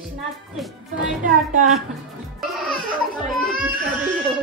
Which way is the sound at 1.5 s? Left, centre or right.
Right.